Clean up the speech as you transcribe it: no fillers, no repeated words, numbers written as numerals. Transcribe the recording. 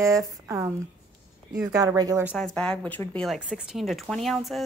If you've got a regular size bag, which would be like 16 to 20 ounces.